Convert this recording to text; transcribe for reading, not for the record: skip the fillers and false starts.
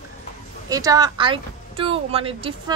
এটা আরেকটু মানে ডিফারেন্ট।